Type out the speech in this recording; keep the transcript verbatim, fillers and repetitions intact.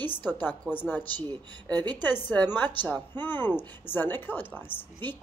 Isto tako, znači, vitez mača, hmm, za neke od vas, vi.